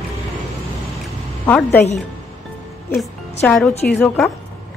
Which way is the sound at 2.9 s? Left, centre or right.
Centre.